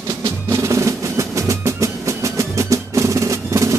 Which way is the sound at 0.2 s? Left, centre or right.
Right.